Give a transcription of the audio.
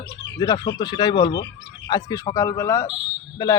যেটা সত্য সেটাই বলবো। আজকে সকালবেলা বেলা।